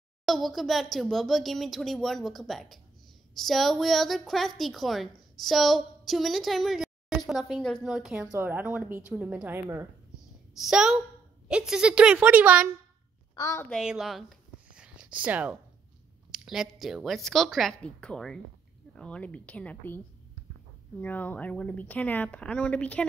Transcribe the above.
Welcome back to Bubba Gaming 21. Welcome back. So we are the Crafty Corn. So 2-minute timer. There's nothing. There's no canceled. I don't want to be 2-minute timer. So it's just a 3:41 all day long. So let's go Crafty Corn. I want to be Kidnappy. No, I don't want to be Kidnap. I don't want to be Kidnap.